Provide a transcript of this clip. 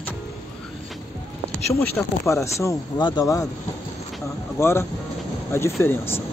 Deixa eu mostrar a comparação lado a lado. Tá? Agora a diferença.